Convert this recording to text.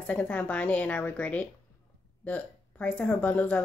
Second time buying it and I regret it. The price of her bundles are